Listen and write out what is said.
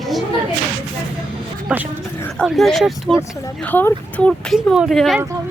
Arkadaşlar torpil, harbi torpil var ya.